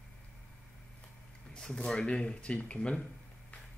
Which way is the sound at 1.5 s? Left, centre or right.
Centre.